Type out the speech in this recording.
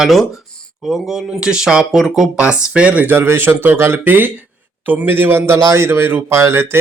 ఒంగోలు నుంచి షాపూర్కు bus fair రిజర్వేషన్తో కలిపి 920 రూపాయలు అయితే.